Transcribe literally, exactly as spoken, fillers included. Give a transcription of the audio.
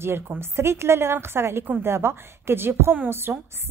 ديالكم. السريتله اللي غنقترح عليكم دابا كتجي promotion.